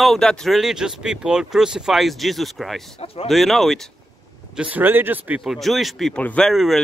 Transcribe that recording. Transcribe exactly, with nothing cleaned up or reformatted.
Know that religious people crucifies Jesus Christ? That's right. Do you know it? Just religious people, Jewish people, very religious.